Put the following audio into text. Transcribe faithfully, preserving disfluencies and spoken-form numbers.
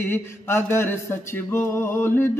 अगर सच बोल।